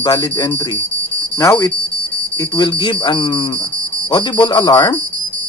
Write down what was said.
Valid entry. Now it will give an audible alarm.